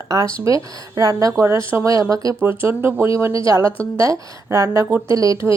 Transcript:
আসবে রান্না করার সময় আমাকে প্রচণ্ড পরিমাণে জ্বালাতন দেয়, রান্না করতে লেট হয়ে।